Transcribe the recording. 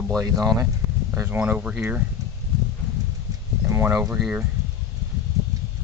Blades on it. There's one over here and one over here.